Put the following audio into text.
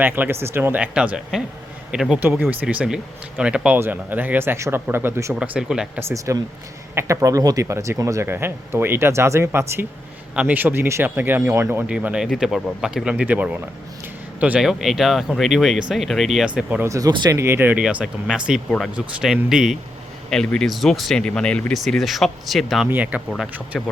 1 লাখের সিস্টেমের মধ্যে একটা যায়। হ্যাঁ, এটা ভুক্তভোগী হয়েছে রিসেন্টলি, কারণ এটা পাওয়া যায় না। দেখা গেছে 100টা প্রোডাক্ট বা 200 প্রোডাক্ট সেল করলে একটা সিস্টেম একটা প্রবলেম হতেই পারে যে কোনো জায়গায়। হ্যাঁ, তো এটা যা যা আমি পাচ্ছি, আমি সব জিনিসে আপনাকে আমি ওয়ারেন্টি মানে দিতে পারবো, বাকিগুলো আমি দিতে পারবো না। তো যাই হোক, এটা এখন রেডি হয়ে গেছে, এটা রেডি আছে। পরে হচ্ছে জুক্সট্যান্ডি, এটা রেডি আছে, একদম ম্যাসিভ প্রোডাক্ট জুক্সট্যান্ডি, এলভিডি জুক্সট্যান্ডি, মানে এলভিডি সিরিজের সবচেয়ে দামি একটা প্রোডাক্ট, সবচেয়ে বড়।